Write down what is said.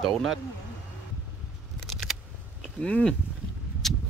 Donut.